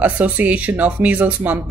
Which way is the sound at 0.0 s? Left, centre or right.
Right.